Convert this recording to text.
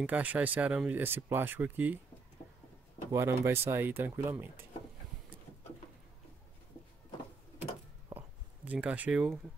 Encaixar esse arame, esse plástico aqui, o arame vai sair tranquilamente. Ó, desencaixei o